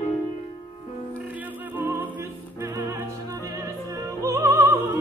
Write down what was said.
Резво, беспечно, весело.